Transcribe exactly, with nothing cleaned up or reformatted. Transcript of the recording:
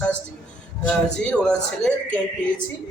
জির ওনার ছেলেকে আমি পেয়েছি।